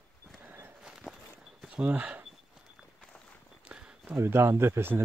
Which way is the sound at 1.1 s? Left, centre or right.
Centre.